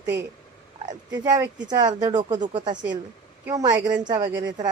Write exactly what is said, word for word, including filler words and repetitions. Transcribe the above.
ते त्या व्यक्तीचं अर्ध डोकं दुखत असेल किंवा मायग्रेनचा वगैरे त्रास.